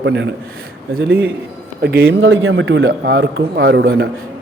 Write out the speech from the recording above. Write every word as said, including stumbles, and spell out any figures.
തന്നെയാണ്. എന്നു വെച്ചാൽ ഈ ഗെയിം കളിക്കാൻ പറ്റില്ല ആർക്കും ആരോടും തന്നെ.